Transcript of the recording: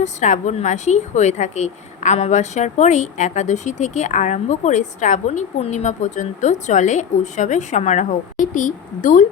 শ্রাবণ মাসেই হয়ে থাকে। আমাবস্যার পরেই একাদশী থেকে আরম্ভ করে শ্রাবণী পূর্ণিমা পর্যন্ত চলে উৎসবের সমারোহ। এটি দোল।